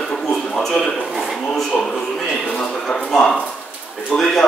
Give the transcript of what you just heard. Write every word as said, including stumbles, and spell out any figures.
Пропустимо. А чого не пропустимо? Ну ви що, не розумієте, у нас така команда. І коли я